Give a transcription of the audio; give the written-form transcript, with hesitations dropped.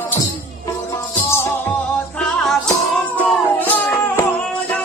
ତୋର କଥା।